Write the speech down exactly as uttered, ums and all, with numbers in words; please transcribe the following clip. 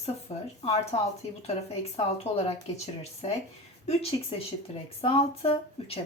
sıfır. Artı altıyı bu tarafa eksi altı olarak geçirirsek üç x eşittir eksi altı. üçe.